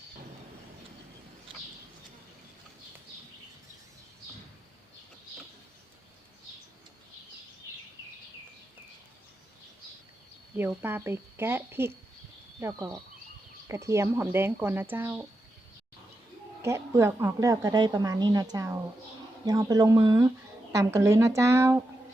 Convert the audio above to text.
เดี๋ยวป้าไปแกะพริก แล้วก็กระเทียมหอมแดงก่อนนะเจ้า แกะเปลือกออกแล้วก็ได้ประมาณนี้นะเจ้า เดี๋ยวเฮาไปลงมือตำกั๋นเลยนะเจ้า